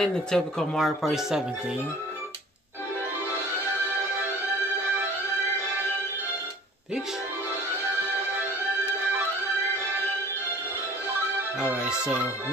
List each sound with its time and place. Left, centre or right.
0.0 s speech: centre
11.6 s speech: centre